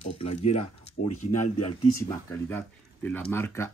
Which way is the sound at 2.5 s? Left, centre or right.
Centre.